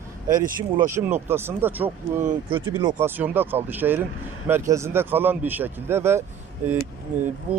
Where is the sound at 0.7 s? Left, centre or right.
Centre.